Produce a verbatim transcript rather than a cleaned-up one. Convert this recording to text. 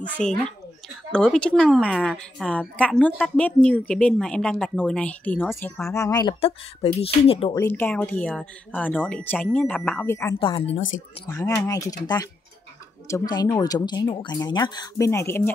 xê nhé. Đối với chức năng mà à, cạn nước tắt bếp như cái bên mà em đang đặt nồi này thì nó sẽ khóa ga ngay lập tức, bởi vì khi nhiệt độ lên cao thì à, à, nó để tránh đảm bảo việc an toàn thì nó sẽ khóa ga ngay cho chúng ta, chống cháy nồi, chống cháy nổ cả nhà nhá. Bên này thì em nhận.